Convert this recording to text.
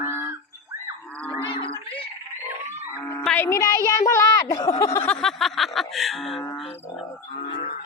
ไปไม่ได้ย่านพระราช